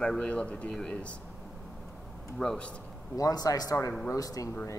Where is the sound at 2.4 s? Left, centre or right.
Centre.